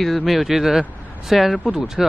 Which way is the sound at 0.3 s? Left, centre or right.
Centre.